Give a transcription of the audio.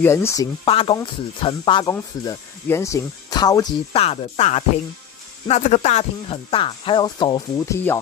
圆形8公尺乘8公尺的圆形超级大的大厅。那这个大厅很大，还有手扶梯哦。